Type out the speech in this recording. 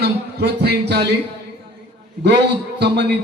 ప్రోత్సహించాలి. గోవు సంబంధించి.